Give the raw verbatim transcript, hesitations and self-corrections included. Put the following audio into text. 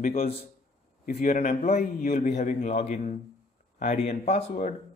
Because if you are an employee, you will be having login I D and password.